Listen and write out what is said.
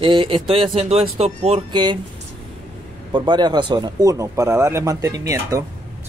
Estoy haciendo esto porque por varias razones. Uno, para darle mantenimiento.